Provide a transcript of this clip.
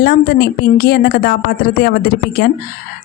തന്നെ പിങ്കി എന്ന കഥാപാത്രത്തെ അവതരിപ്പിക്കാൻ.